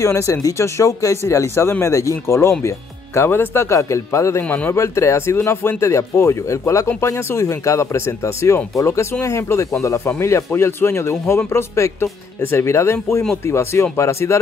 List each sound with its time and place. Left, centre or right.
0.0 s speech: left
4.4 s a man's voice: left
4.7 s speech: left